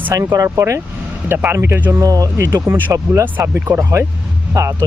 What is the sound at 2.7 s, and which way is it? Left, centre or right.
Speech, right.